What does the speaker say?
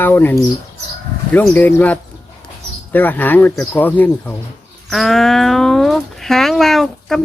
าวนั่นลงเดินวัด แต่ว่าหางมันไปก่อเฮือนเขา อ้าวหางวาวกับ